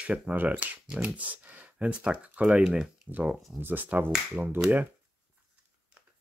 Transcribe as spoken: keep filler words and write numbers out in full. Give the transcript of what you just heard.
Świetna rzecz. Więc, więc tak, kolejny do zestawu ląduje.